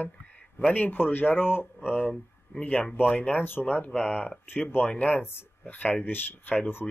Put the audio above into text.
ولی این پروژه رو می‌گم بایننس اومد و توی بایننس خرید و فروش.